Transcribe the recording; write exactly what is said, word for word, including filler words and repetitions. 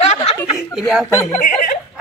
Ini apa ini?